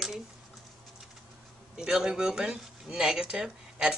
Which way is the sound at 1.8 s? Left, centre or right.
Centre.